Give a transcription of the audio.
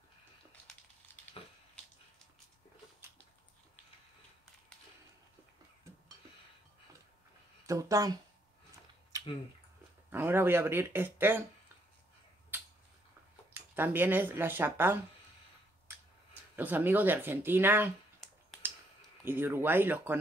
¿Te gusta? Ahora voy a abrir este. También es la chapa. Los amigos de Argentina y de Uruguay los conocen.